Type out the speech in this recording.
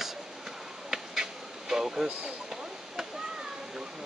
Focus.